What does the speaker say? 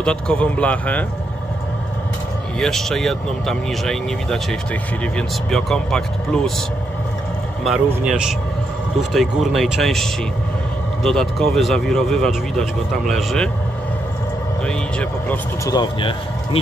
Dodatkową blachę. Jeszcze jedną tam niżej, nie widać jej w tej chwili, więc Biokompakt Plus ma również tu w tej górnej części dodatkowy zawirowywacz, widać go, tam leży. No i idzie po prostu cudownie.